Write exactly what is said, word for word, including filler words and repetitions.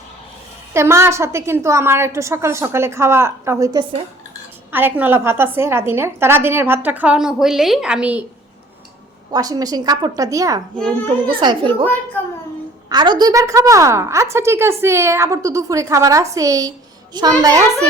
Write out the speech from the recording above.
তা মার সাথে কিন্তু আমার একটু সকালে সকালে খাওয়াটা হইতেছে। আর এক নলা ভাত আছে রাদিনের, তা রাদিনের ভাতটা খাওয়ানো হইলেই আমি ওয়াশিং মেশিন কাপড়টা দিয়া রুম টুম গুছায় ফেলবো। আরো দুইবার খাবা? আচ্ছা ঠিক আছে, আবার তো দুপুরে খাবার আছেই, সন্ধ্যায় আছে।